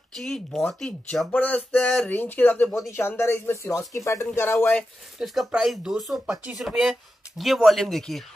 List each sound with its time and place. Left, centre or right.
0.1 s speech: centre
1.3 s speech: left
2.9 s speech: left
4.4 s speech: left
5.2 s speech: centre